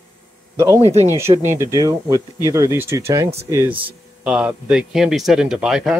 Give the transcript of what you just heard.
The only thing you should need to do with either of these two tanks is they can be set into bypass.